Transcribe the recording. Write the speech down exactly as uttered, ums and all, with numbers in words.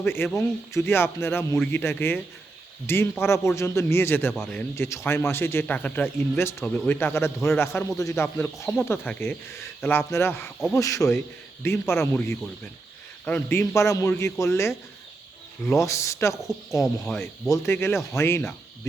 এবং যদি আপনারা মুরগিটাকে ডিম পাড়া পর্যন্ত নিয়ে যেতে পারেন, যে ছয় মাসে যে টাকাটা ইনভেস্ট হবে ওই টাকাটা ধরে রাখার মতো যদি আপনার ক্ষমতা থাকে, তাহলে আপনারা অবশ্যই ডিম পাড়া মুরগি করবেন। কারণ ডিম পাড়া মুরগি করলে লসটা খুব কম হয়, বলতে গেলে হয়ই না।